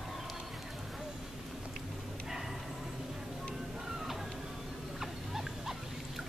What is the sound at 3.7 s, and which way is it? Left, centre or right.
Music, centre.